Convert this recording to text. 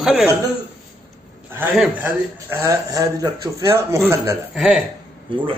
مخلل. هذه اللي تشوف فيها مخلله. ها. نقولوا.